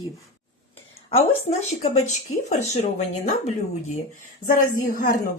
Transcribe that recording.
А ось наші кабачки фаршировані на блюді. Зараз їх гарно